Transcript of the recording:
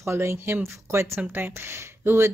Following him for quite some time.